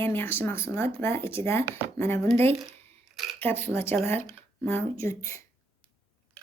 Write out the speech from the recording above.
Yaxshi mahsulot va ichida mana bunday kapsulachalar mavjud.